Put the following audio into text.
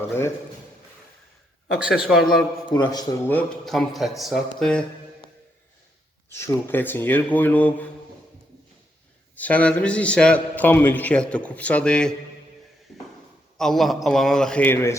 Aksesuarlar quraşdırılıb, tam təchizatdır. Şurka üçün yer qoyulub. Sənədimiz isə tam mülkiyyətdir, kupçadır. Allah alana da xeyir versin.